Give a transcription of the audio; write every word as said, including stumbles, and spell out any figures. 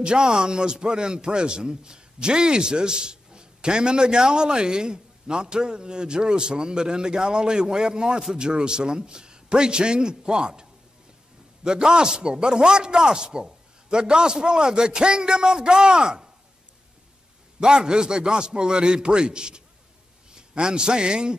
John was put in prison, Jesus came into Galilee, not to Jerusalem, but into Galilee, way up north of Jerusalem, preaching what? The gospel. But what gospel? The gospel of the kingdom of God. That is the gospel that he preached. And saying,